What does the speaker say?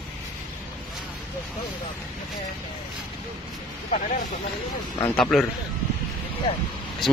Mantap, Lur.